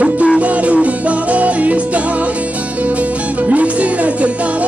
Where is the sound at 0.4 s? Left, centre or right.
Right.